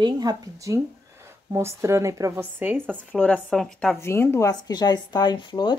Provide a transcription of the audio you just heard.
Bem rapidinho, mostrando aí pra vocês as floração que tá vindo, as que já está em flor.